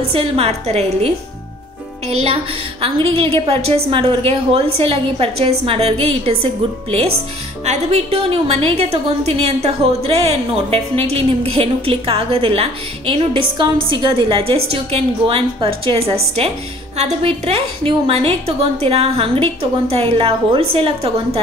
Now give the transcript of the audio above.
Wholesale ಮಾಡ್ತಾರೆ ಇಲ್ಲಿ. ಎಲ್ಲ ಅಂಗಡಿಗಳಿಗೆ ಪರ್ಚೇಸ್ ಮಾಡೋರಿಗೆ, ಹೋಲ್ಸೇಲಾಗಿ ಪರ್ಚೇಸ್ ಮಾಡೋರಿಗೆ it is a good place. ಅದು ಬಿಟ್ಟು ನೀವು ಮನೆಗೆ ತೊಗೊತೀನಿ ಅಂತ ಹೋದರೆ ನೋ, ಡೆಫಿನೆಟ್ಲಿ ನಿಮ್ಗೆ ಏನೂ ಕ್ಲಿಕ್ ಆಗೋದಿಲ್ಲ, ಏನು ಡಿಸ್ಕೌಂಟ್ ಸಿಗೋದಿಲ್ಲ. Just you can go and purchase ಅಷ್ಟೇ. ಅದು ಬಿಟ್ಟರೆ ನೀವು ಮನೆಗೆ ತೊಗೊತೀರಾ, ಅಂಗಡಿಗೆ ತೊಗೊತಾ ಇಲ್ಲ, ಹೋಲ್ಸೇಲಾಗಿ ತೊಗೊತಾ.